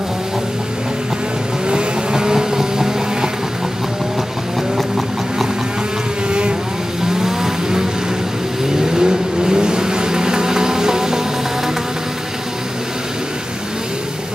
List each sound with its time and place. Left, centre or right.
1.7 s vehicle: right
4.7 s vehicle: centre
7.1 s vehicle: centre